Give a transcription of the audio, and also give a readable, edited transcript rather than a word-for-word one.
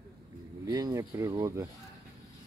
Явление природы.